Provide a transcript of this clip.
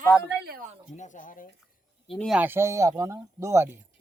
પાડું. લઈ લેવાનો. એના સહારે એની આશા એ આપણને દોવા દે.